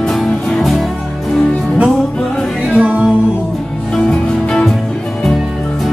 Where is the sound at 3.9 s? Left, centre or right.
Centre.